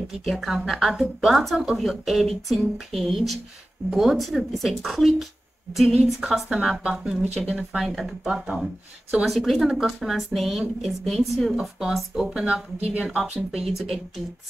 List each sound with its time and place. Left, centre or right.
0.1 s speech: centre
7.8 s speech: centre
12.4 s a woman's voice: centre
13.0 s speech: centre